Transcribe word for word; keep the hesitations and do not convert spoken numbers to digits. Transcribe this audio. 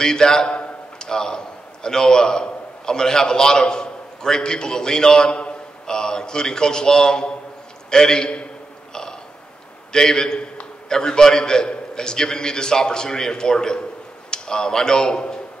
Lead that. Uh, I know uh, I'm gonna have a lot of great people to lean on, uh, including Coach Long, Eddie, uh, David, everybody that has given me this opportunity and afforded it. Um, I know.